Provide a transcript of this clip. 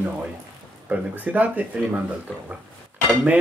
Noi. Prende questi dati e li manda altrove. Almeno.